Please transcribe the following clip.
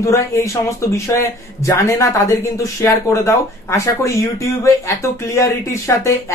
বন্ধুরা এই সমস্ত বিষয়ে জানে না তাদের কিন্তু শেয়ার করে দাও। আশা করি ইউটিউবে এত ক্লিয়ারিটির সাথে,